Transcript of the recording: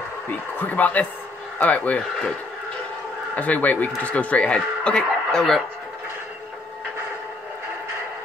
Be quick about this. Alright, we're good. Actually, wait, we can just go straight ahead. Okay, there we go.